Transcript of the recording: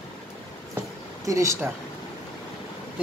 30টা।